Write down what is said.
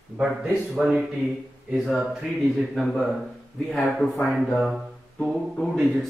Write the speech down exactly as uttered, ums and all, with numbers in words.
But this one eighty is a three digit number. We have to find the two two digits.